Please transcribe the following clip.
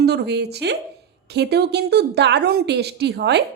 সুন্দর হয়েছে, খেতেও কিন্তু দারুণ টেস্টি হয়।